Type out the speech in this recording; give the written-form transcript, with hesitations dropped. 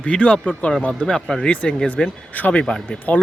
Video upload করার মাধ্যমে আপনার রিচ, এঙ্গেজমেন্ট সবই বাড়বে, ফলো।